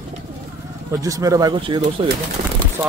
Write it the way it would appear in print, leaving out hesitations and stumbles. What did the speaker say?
और जिस मेरे भाई को चाहिए दोस्तों देखो।